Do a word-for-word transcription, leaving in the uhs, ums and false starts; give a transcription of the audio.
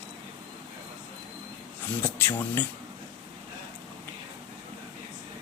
ஐம்பத்தி ஒன்று.